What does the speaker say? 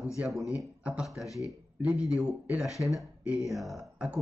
Vous y abonner, à partager les vidéos et la chaîne et à